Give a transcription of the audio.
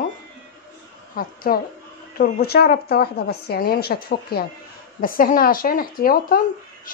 هتربطيها ربطه واحدة بس، يعني هي مش هتفك يعني، بس إحنا عشان احتياطا.